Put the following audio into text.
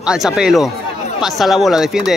Alza pelo, pasa la bola, defiende.